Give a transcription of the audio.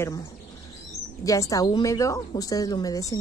Ya está húmedo, ustedes lo humedecen.